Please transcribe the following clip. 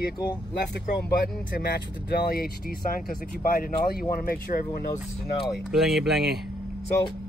Vehicle, left the chrome button to match with the Denali HD sign, because if you buy Denali, you want to make sure everyone knows it's Denali. Blingy blingy. So